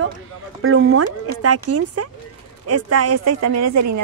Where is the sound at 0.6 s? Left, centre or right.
Right.